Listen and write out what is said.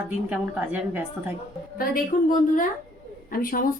দিন কেমন কাজে আমি ব্যস্ত থাকি। তাহলে দেখুন বন্ধুরা, আমি সমস্ত